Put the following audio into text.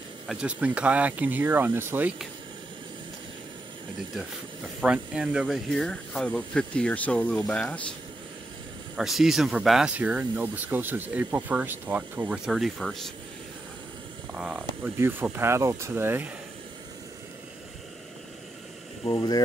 I've just been kayaking here on this lake. I did the front end of it here, caught about 50 or so little bass. Our season for bass here in Nova Scotia is April 1st to October 31st. What a beautiful paddle today. Over there.